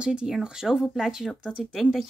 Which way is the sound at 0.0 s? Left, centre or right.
Right.